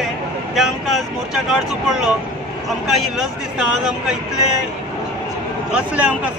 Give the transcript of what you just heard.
ते आमकां आज मोर्चा काडचो पडलो. आमकां ही लज दिसता. आज आमकां इतले असले आमकां.